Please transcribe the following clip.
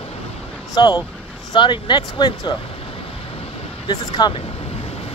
So, starting next winter, this is coming.